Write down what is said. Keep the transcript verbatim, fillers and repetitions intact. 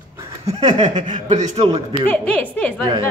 But it still looks beautiful. This, this, like Yeah,